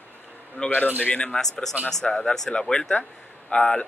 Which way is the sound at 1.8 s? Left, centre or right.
Right.